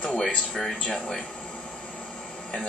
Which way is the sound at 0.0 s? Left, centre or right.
Centre.